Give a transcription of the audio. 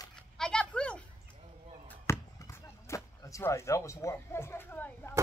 I got proof. That's right. That was warm.